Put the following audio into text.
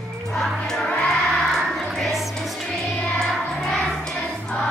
Rocking around the Christmas tree at the Christmas.